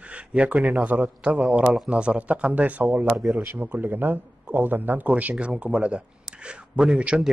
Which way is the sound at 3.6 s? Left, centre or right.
Right.